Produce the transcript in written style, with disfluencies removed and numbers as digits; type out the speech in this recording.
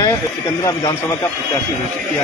सिकंदरा विधानसभा का प्रत्याशी घोषित किया।